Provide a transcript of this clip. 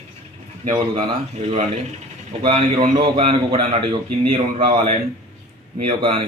నేను వలుగుతానా? ఇక చూడండి, ఒకదానికి రెండు, ఒకదానికి ఒకటి అన్నట్టు. ఇగో కింది రెండు రావాలి, మీద ఒకదానికి.